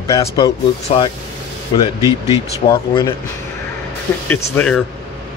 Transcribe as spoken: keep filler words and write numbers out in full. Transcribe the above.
Bass boat looks like with that deep, deep sparkle in it. It's there.